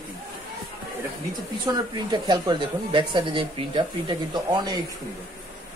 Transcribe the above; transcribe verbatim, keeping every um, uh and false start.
এটা নিচে পিছনের প্রিন্টটা খেয়াল করে দেখুন, ব্যাক সাইডে যে প্রিন্টটা, প্রিন্টটা কিন্তু অনেক সুন্দর।